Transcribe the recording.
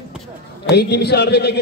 5 ನಿಮಿಷ ಆಡಬೇಕಾಗಿ.